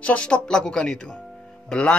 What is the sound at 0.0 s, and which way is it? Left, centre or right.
Speech, centre.